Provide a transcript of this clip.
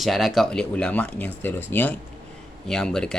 Disyarahkan oleh ulama yang seterusnya yang berkata.